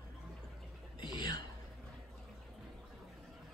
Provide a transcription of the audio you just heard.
Yeah.